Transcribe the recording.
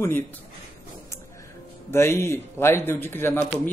Bonito. Daí, lá ele deu dica de anatomia.